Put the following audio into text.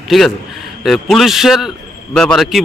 ঠিক আছে, পুলিশের ব্যাপারে কি?